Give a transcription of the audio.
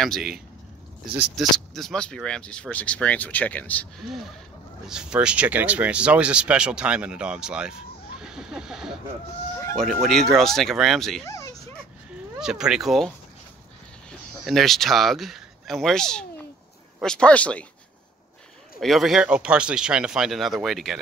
Ramsey, is this must be Ramsey's first experience with chickens. Yeah. His first chicken experience. It's always a special time in a dog's life. What do you girls think of Ramsey? Is it pretty cool? And there's Tug. And where's Parsley? Are you over here? Oh, Parsley's trying to find another way to get